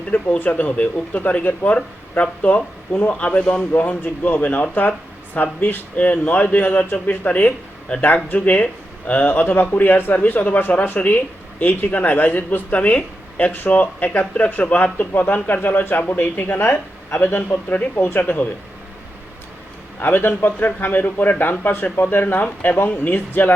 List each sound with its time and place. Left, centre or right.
0.1 s a man's voice: left
13.5 s speech: left
14.9 s speech: left
18.2 s speech: left
20.0 s speech: left